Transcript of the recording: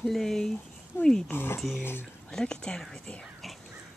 Lay, what are you gonna do? Look at that over there.